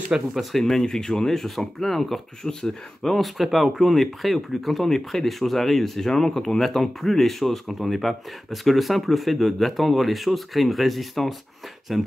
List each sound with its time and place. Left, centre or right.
0.4 s speech: centre
3.2 s speech: centre